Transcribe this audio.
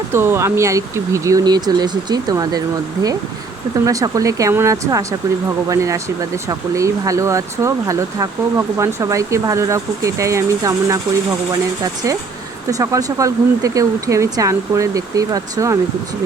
তো আমি আরেকটি ভিডিও নিয়ে চলে এসেছি তোমাদের মধ্যে। তো তোমরা সকলে কেমন আছো? আশা করি ভগবানের আশীর্বাদে সকলেই ভালো আছো, ভালো থাকো, ভগবান সবাইকে ভালো রাখুক, এটাই আমি কামনা করি ভগবানের কাছে। তো সকাল সকাল ঘুম থেকে উঠে আমি চান করে দেখতেই পাচ্ছ আমি।